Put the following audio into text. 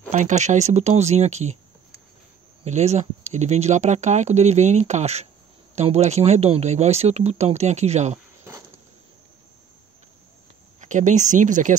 Para encaixar esse botãozinho aqui. Beleza? Ele vem de lá pra cá e quando ele vem ele encaixa. Então um buraquinho redondo, é igual esse outro botão que tem aqui já, ó. Aqui é bem simples, aqui é